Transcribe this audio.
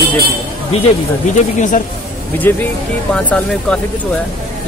BJP को। BJP क्यों sir? BJP की 5 साल में काफ़ी कुछ हुआ है।